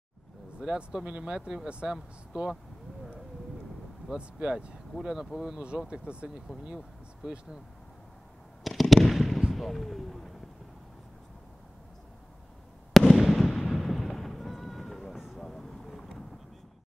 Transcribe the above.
Заряд 100 мм СМ 125. Куля наполовину жовтих та синіх вогнів з пишним хвостом. Красава.